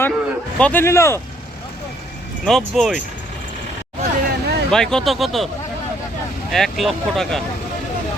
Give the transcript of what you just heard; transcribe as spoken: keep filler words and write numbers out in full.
কত নিল? নব্বই। ভাই, কত কত? এক লক্ষ টাকা।